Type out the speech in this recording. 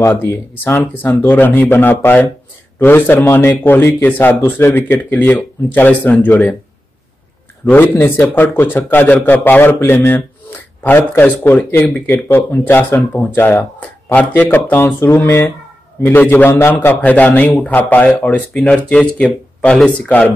दिए। ईशान किशन 2 रन ही बना पाए। रोहित शर्मा ने कोहली के साथ दूसरे विकेट के लिए 39 रन जोड़े। रोहित ने सेफर्ट को छक्का जड़कर पावर प्ले में भारत का स्कोर 1 विकेट पर 49 रन पहुंचाया। भारतीय कप्तान शुरू में मिले जीवनदान का फायदा नहीं उठा पाए और स्पिनर चेज के पहले शिकार।